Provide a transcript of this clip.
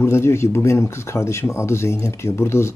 Burada diyor ki bu benim kız kardeşimin adı Zeynep diyor. Burada.